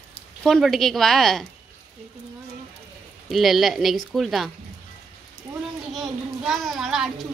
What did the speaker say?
Phone போட்டு கேட்கவா? இல்லை இல்லை, இன்னைக்கு ஸ்கூல் தான்.